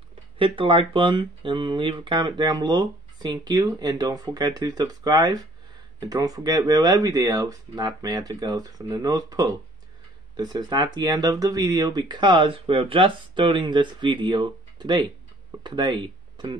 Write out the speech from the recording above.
Hit the like button and leave a comment down below. Thank you, and don't forget to subscribe. And don't forget we're everyday elves, not magic elves from the North Pole. This is not the end of the video because we're just starting this video today.